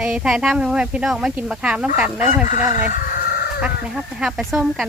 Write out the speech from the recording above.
ถ่ายทำให้พ่อแม่พี่น้องมากินมะขามน้ำกันเด้อพ่อแม่พี่น้องเลย ไปนะครับไปหาไปส้มกัน